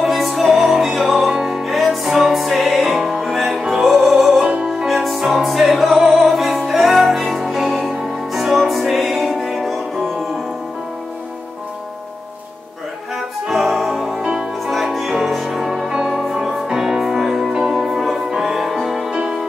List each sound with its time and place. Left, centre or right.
0.0 s music: centre
4.4 s music: centre
4.8 s music: centre
13.5 s music: centre
19.0 s music: centre